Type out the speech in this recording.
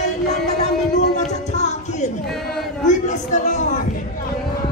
Longer than me know what I'm talking. We bless the Lord.